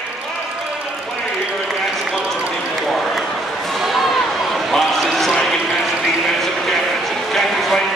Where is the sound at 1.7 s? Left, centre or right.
Centre.